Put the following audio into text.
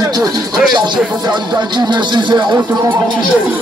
Recharger pour faire une dinguerie, mais si zéro, tout le monde.